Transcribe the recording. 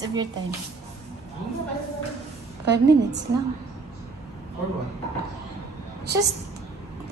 Of your time. 5 minutes lang. For what? Just.